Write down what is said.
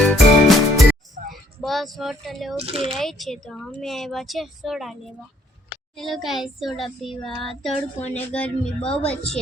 બસ હોટલે ઊભી રહી છે, તો અમે આવ્યા છે સોડા લેવા. Hello guys, soda પીવા. તડકો ને ગરમી બહુ જ છે.